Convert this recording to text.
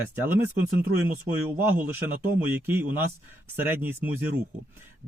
Але ми сконцентруємо свою увагу лише на тому, який у нас в середній смузі руху.